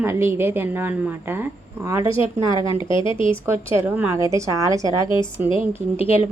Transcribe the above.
మళ్ళీ ఇదే తినడం అనమాట. ఆర్డర్ చెప్పిన అరగంటకైతే తీసుకొచ్చారు. మాకైతే చాలా చిరాకు వేసింది. ఇంక ఇంటికి వెళ్ళి.